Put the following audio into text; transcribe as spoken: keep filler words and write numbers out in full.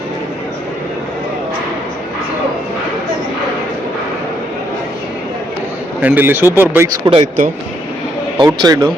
And ಇಲ್ಲಿ super bikes ಕೂಡ ಇತ್ತು ಔಟ್ಸೈಡು.